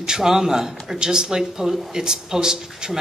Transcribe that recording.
Trauma, or just like it's post-traumatic.